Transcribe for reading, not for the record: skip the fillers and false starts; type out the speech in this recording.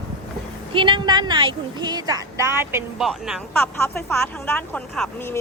ที่นั่งด้านในคุณพี่จะได้เป็นเบาะหนังปรับพับไฟฟ้าทางด้านคนขับมี